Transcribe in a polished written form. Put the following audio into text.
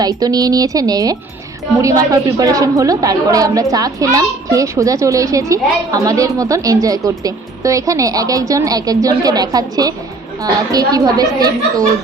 দায়িত্ব নিয়ে নিয়েছে, নেমে মুড়ি মাখার প্রিপারেশন হলো। তারপরে আমরা চা খেলাম, খেয়ে সোজা চলে এসেছি আমাদের মতন এনজয় করতে। তো এখানে এক একজন এক একজনকে দেখাচ্ছে কে কীভাবে স্টেপ। তো।